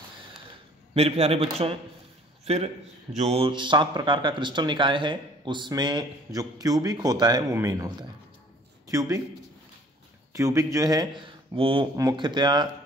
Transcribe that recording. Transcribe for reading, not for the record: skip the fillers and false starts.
मेरे प्यारे बच्चों, फिर जो 7 प्रकार का क्रिस्टल निकाय है उसमें जो क्यूबिक होता है वो मेन होता है। क्यूबिक जो है वो मुख्यतया